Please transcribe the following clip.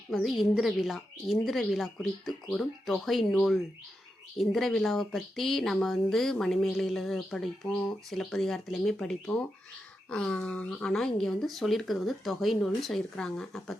வந்து இந்திர விழா. இந்திர விழா குறித்து கூறும் தொகை நூல். இந்திர விழாவை பற்றி நம்ம வந்து மணிமேகலையில் படிப்போம், சிலப்பதிகாரத்துலேயுமே படிப்போம். ஆனால் இங்கே வந்து சொல்லியிருக்கிறது வந்து தொகை நூல்னு சொல்லியிருக்கிறாங்க. அப்போ